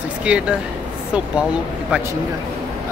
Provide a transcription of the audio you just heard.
Esquerda, São Paulo, Ipatinga.